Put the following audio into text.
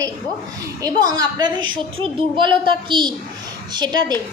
দেখব এবং আপনাদের শত্রুর দুর্বলতা কী সেটা দেখব।